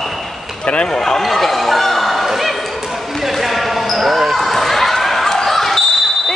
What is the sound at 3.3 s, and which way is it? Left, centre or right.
Basketball bounce, centre.